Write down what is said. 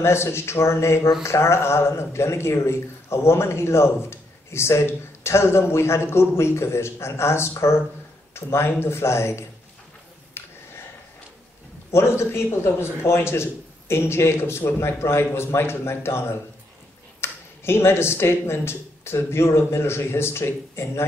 Message to her neighbour Clara Allen of Glenageary, a woman he loved. He said, "Tell them we had a good week of it and ask her to mind the flag." One of the people that was appointed in Jacobs with MacBride was Michael MacDonald. He made a statement to the Bureau of Military History in